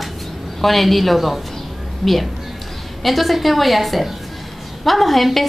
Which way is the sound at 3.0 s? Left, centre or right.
Centre.